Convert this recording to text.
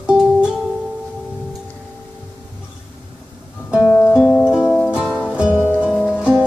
(no speech)